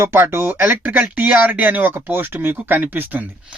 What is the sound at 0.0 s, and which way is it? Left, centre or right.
Speech, right.